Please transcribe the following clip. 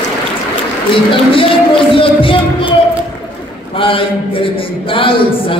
Y también nos dio tiempo para incrementar el salario.